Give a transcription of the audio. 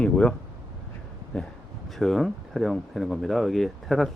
이고요. 네, 층 촬영되는 겁니다. 여기 테라스.